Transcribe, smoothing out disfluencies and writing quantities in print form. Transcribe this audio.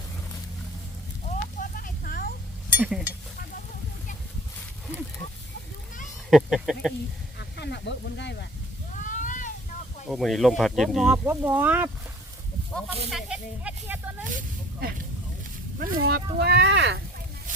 โอ้ มื้อนี้ลมพัดเย็นดี หมอบ กบหมอบ โอ้ ของฉันเฮ็ดเทียตัวนึง มันหมอบตัว